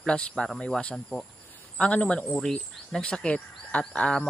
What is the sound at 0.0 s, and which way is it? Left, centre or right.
Speech, centre.